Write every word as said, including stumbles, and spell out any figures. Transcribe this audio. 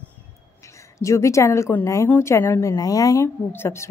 जो भी चैनल को नए हों, चैनल में नए आए हैं, वो सब्सक्राइब।